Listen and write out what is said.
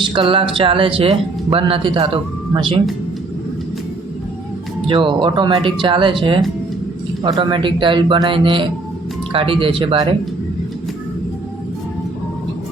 કલાક ચાલે છે, બંધ નથી થતું મશીન. જો, ઓટોમેટિક ચાલે છે, ઓટોમેટિક ટાઇલ બનાવીને કાઢી દે છે બારે.